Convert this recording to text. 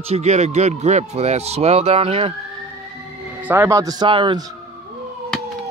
You get a good grip for that swell down here. Sorry about the sirens.